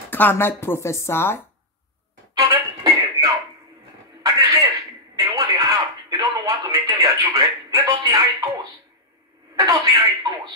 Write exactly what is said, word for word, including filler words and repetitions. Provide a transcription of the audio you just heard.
Can I prophesy? Children now. And the sense in what they have, they don't know how to maintain their children. Let us see how it goes. Let us see how it goes.